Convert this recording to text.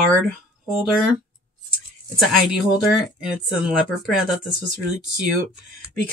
Card holder. It's an ID holder, and it's in leopard print. I thought this was really cute.